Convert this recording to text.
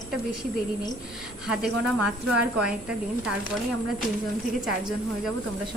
একটা বেশি দেরি নেই, হাতে গোনা মাত্র আর কয়েকটা দিন, তারপরেই আমরা তিনজন থেকে চারজন হয়ে যাব। তোমরা।